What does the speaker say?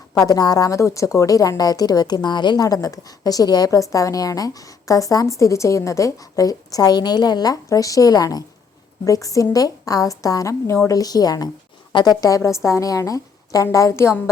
16ാമത് ഉച്ചകോടി 2024 നടന്നത്. അത് ശരിയായ പ്രസ്താവനയാണ്. കസാൻ സ്ഥിതി ചെയ്യുന്നത് ചൈനയിലല്ല, റഷ്യയിലാണ്. ബ്രിക്സിന്റെ ആസ്ഥാനം ന്യൂഡൽഹിയാണ്. അത് തെറ്റായ പ്രസ്താവനയാണ്. 2009.